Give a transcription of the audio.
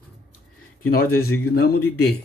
Que nós designamos de D.